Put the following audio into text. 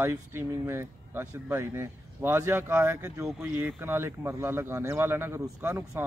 Live streaming में राशिद भाई ने वाज़ेह कहा है कि जो कोई 1 कनाल 1 मरला लगाने वाला है ना, अगर उसका नुकसान।